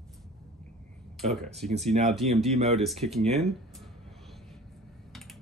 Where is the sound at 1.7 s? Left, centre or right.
Right.